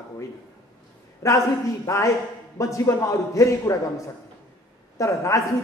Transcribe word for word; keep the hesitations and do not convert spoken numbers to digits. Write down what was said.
होइन। राजनीति बाहेक म जीवनमा अरू धेरै कुरा गर्न सक्थेँ, तर राजनीति।